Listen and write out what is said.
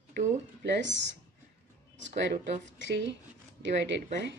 2 plus square root of 3 divided by.